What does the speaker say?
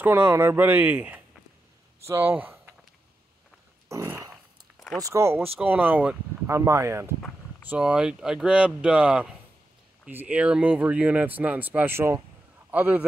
What's going on, everybody? So what's going on my end? So I grabbed these air mover units, nothing special, other